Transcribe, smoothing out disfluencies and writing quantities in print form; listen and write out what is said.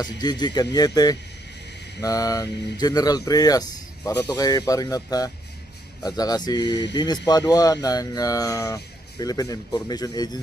Si Gigi Cañete ng General Trias. Para to kay paring Nat ha. At saka si Dennis Padua ng Philippine Information Agency.